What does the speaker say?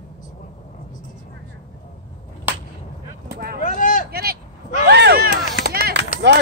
Wow. Get it! Yes!